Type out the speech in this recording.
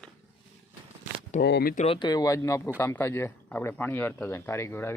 તો મિત્રો, હતું એવું આજનું આપણું કામકાજ. આપણે પાણી વાળતા હતા, કારીગર આવી.